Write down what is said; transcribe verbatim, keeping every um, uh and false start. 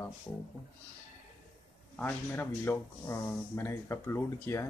आप लोगों को। आज मेरा वीलॉग मैंने एक अपलोड किया है।